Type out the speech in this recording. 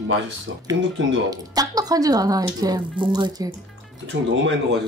맛있어. 쫀득쫀득하고. 딱딱하지가 않아. 이렇게 뭔가 이렇게. 고추 너무 많이 넣어가지고.